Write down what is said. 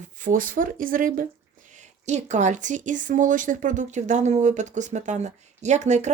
Фосфор із риби і кальцій із молочних продуктів, в даному випадку сметана, як найкраще.